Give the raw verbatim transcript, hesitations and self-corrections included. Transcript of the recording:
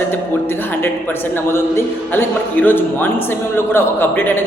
అయితే పూర్తిగా hundred percent నమోదవుతుంది. అలాగే మనకి ఈరోజు మార్నింగ్ సమయంలో కూడా ఒక అప్డేట్ అనేది.